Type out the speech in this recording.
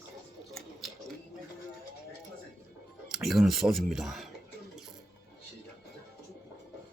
이거는 소주입니다.